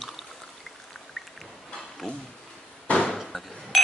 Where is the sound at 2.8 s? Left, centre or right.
Left.